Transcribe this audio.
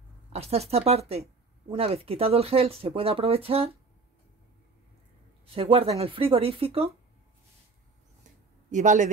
Hasta esta parte, una vez quitado el gel, se puede aprovechar. Se guarda en el frigorífico y vale de